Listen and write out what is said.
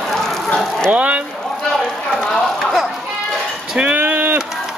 One, two.